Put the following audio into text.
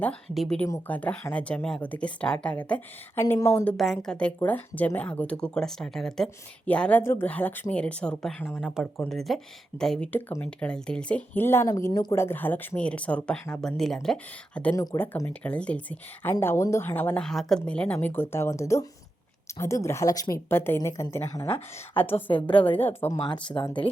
DBT ಮುಖಾಂತರ ಹಣ ಜಮೆ ಆಗೋದಕ್ಕೆ ಸ್ಟಾರ್ಟ್ ಆಗುತ್ತೆ. ಆ್ಯಂಡ್ ನಿಮ್ಮ ಒಂದು ಬ್ಯಾಂಕ್ ಖಾತೆ ಕೂಡ ಜಮೆ ಆಗೋದಕ್ಕೂ ಕೂಡ ಸ್ಟಾರ್ಟ್ ಆಗುತ್ತೆ. ಯಾರಾದರೂ ಗೃಹಲಕ್ಷ್ಮಿ 2000 ರೂಪಾಯಿ ಹಣವನ್ನು ಪಡ್ಕೊಂಡಿದ್ರೆ ದಯವಿಟ್ಟು ಕಮೆಂಟ್ಗಳಲ್ಲಿ ತಿಳಿಸಿ. ಇಲ್ಲ, ನಮಗಿನ್ನೂ ಕೂಡ ಗೃಹಲಕ್ಷ್ಮಿ 2000 ರೂಪಾಯಿ ಹಣ ಬಂದಿಲ್ಲ ಅಂದರೆ ಅದನ್ನು ಕೂಡ ಕಮೆಂಟ್ಗಳಲ್ಲಿ ತಿಳಿಸಿ. ಆ್ಯಂಡ್ ಆ ಒಂದು ಹಣವನ್ನು ಹಾಕಿದ ಮೇಲೆ ನಮಗೆ ಗೊತ್ತಾಗುವಂಥದ್ದು ಅದು ಗೃಹಲಕ್ಷ್ಮಿ 25ನೇ ಕಂತಿನ ಹಣನ ಅಥವಾ ಫೆಬ್ರವರಿದ ಅಥವಾ ಮಾರ್ಚ್ದ ಅಂತೇಳಿ.